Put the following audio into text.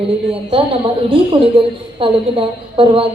ಬೆಳೀಲಿ ಅಂತ ನಮ್ಮ ಇಡೀ ಕುಣಿಗಲ್ ತಾಲೂಕಿನ ಪರವಾಗಿ.